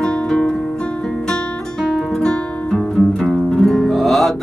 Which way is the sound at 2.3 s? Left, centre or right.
Centre.